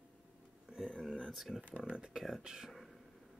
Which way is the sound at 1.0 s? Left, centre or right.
Centre.